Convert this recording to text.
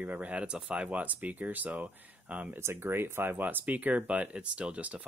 You've ever had. It's a 5-watt speaker, so it's a great 5-watt speaker, but it's still just a